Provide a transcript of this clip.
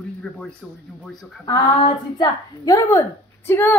우리 집에 뭐 있어, 우리 집 뭐 있어. 가자. 아, 진짜. 여러분, 지금.